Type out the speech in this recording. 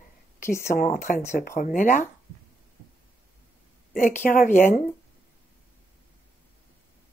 qui sont en train de se promener là et qui reviennent.